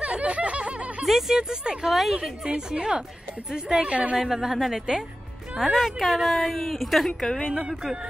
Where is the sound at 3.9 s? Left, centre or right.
Right.